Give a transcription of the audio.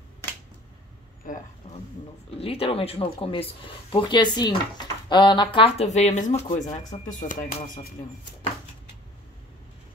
É, literalmente um novo começo. Porque, assim, na carta veio a mesma coisa, né? Que essa pessoa tá em relação a Leão.